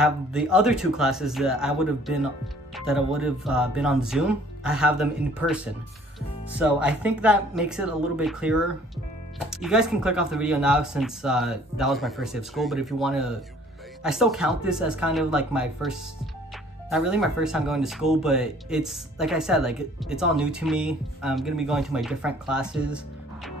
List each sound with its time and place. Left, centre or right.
0.0 s speech: centre
6.6 s speech: centre